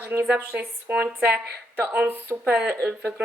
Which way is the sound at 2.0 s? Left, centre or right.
Right.